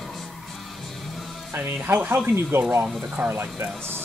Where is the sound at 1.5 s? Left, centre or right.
Right.